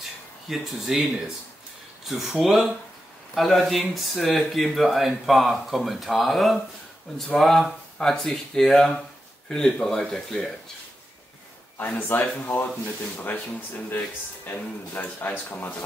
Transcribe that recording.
Hier zu sehen ist. Zuvor allerdings geben wir ein paar Kommentare. Und zwar hat sich der Philipp bereit erklärt. Eine Seifenhaut mit dem Brechungsindex n gleich 1,3.